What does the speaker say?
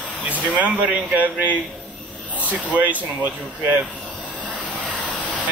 It's remembering every situation what you have.